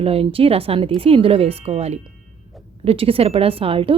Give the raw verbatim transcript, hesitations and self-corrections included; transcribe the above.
నుంచి రసాన్ని తీసి ఇందులో వేసుకోవాలి. రుచికి సరిపడా సాల్ట్.